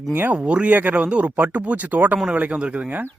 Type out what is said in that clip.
ஒரு ஏக்கரில் வந்து ஒரு பட்டுப்பூச்சி தோட்டம் ஒன்று விலைக்கு வந்திருக்குதுங்க.